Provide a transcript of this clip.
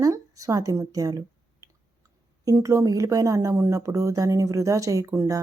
స్వాతి ముత్యాలు. ఇంట్లో మిగిలిపోయిన అన్నం ఉన్నప్పుడు దానిని వృధా చేయకుండా.